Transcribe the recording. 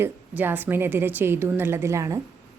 ജാസ്മിനെതിരെ ചെയ്തു എന്നുള്ളതിലാണ്.